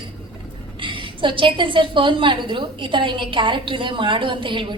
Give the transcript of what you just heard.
So Chetan sir phone ಮಾಡಿದ್ರು, ಈ ಥರ ಹಿಂಗೆ ಕ್ಯಾರೆಕ್ಟರ್ ಇದೆ, ಮಾಡು ಅಂತ ಹೇಳ್ಬಿಟ್ಟು.